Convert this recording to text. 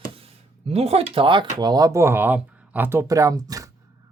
Ну, хоч так, хвала богам. А то прям.